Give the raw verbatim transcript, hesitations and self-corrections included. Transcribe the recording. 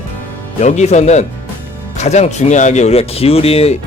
여기서는 가장 중요하게 우리가 기울이.